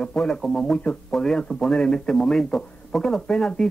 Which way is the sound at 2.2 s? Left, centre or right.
Centre.